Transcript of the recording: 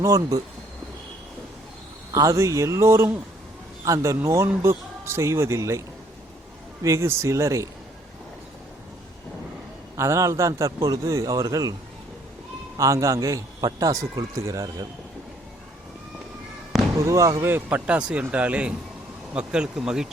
நோன்பு. அது எல்லோரும் அந்த நோன்பு செய்வதில்லை, வெகு சிலரே. அதனால்தான் தற்பொழுது அவர்கள் ஆங்காங்கே பட்டாசு கொளுத்துகிறார்கள். பொதுவாகவே பட்டாசு என்றாலே மக்களுக்கு மகிழ்ச்சி.